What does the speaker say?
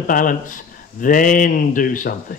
Balance, then do something.